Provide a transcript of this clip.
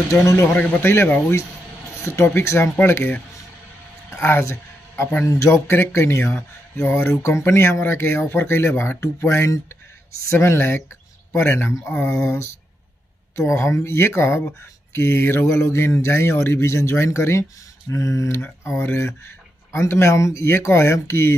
जौन उ लोग हमरा के बतैले बा, वही टॉपिक से हम पढ़ के आज अपन जॉब क्रैक कैनी है और उ कंपनी हमरा के ऑफर कैले बा 2.7 लाख पर एनम। तो हम ये कहब कि रउआ लोगिन जाई और ई विजन ज्वाइन करी। और अंत में हम ये कहब कि।